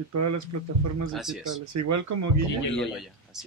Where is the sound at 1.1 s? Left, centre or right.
Centre.